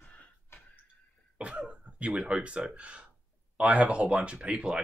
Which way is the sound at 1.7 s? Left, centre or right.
Right.